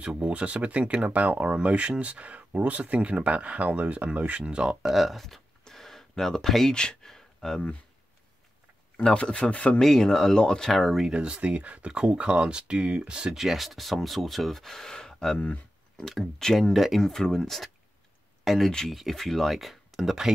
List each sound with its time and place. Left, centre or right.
0.0 s speech: right
4.8 s a sound: centre
6.7 s speech: centre
8.9 s speech: left
9.8 s speech: centre
10.7 s speech: centre
11.0 s speech: centre
13.4 s speech: centre
15.3 s speech: left
16.0 s speech: centre